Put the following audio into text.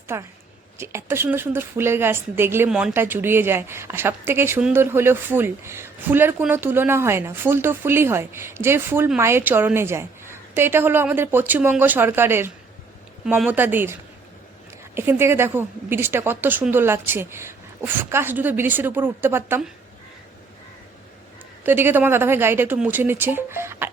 যে এত সুন্দর সুন্দর ফুলের গাছ দেখলে মনটা জুড়িয়ে যায়। আর সব থেকে সুন্দর হলো ফুল। ফুলের কোনো তুলনা হয় না, ফুল তো ফুলই হয়, যে ফুল মায়ের চরণে যায়। তো এটা হলো আমাদের পশ্চিমবঙ্গ সরকারের মমতাদির। এখান থেকে দেখো ব্রিজটা কত সুন্দর লাগছে। উফ, কাশ যদি ব্রিজের উপর উঠতে পারতাম। তো এদিকে তোমার দাদাভাই গাড়িটা একটু মুছে নিচ্ছে। আর।